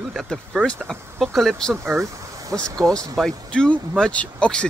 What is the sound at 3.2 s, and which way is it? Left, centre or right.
Speech, centre.